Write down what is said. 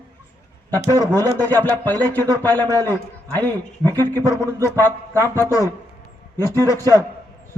टप्प्यावर गोलंदाजी आपल्या पहिल्या चेंडूवर पाहायला मिळाली आणि विकेट किपर म्हणून जो काम पाहतोय यष्टी रक्षक.